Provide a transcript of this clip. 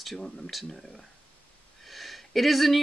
Do you want them to know? It is a